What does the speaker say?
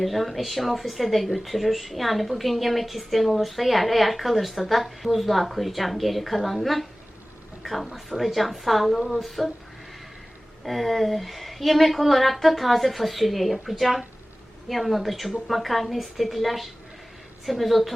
Eşim ofise de götürür. Yani bugün yemek isteyen olursa yer. Eğer kalırsa da buzluğa koyacağım geri kalanını. Kalmazsa da can sağlığı olsun. Yemek olarak da taze fasulye yapacağım. Yanına da çubuk makarna istediler. Semizotu.